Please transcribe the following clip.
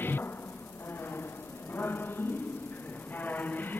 Northeast and.